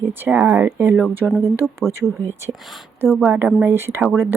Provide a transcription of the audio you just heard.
গেছে, আর এর লোকজনও কিন্তু প্রচুর হয়েছে। তো বাট আমরা এসে ঠাকুরের।